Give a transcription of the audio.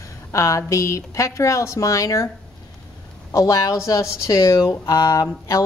The pectoralis minor allows us to